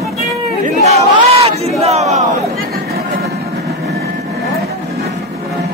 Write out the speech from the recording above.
जिंदाबाद जिंदाबाद।